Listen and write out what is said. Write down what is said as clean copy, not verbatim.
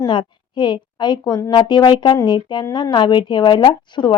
हे ऐकून नातेवाईकांनी त्यांना नावे ठेवायला सुरुवात.